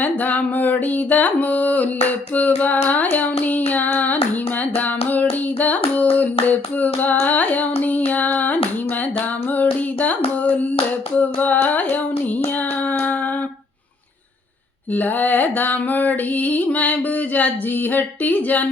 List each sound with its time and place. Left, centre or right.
0.0 s music: left
4.8 s hands: left
9.6 s child singing: left
11.2 s carnatic music: left
12.9 s a sound: left
14.9 s music: left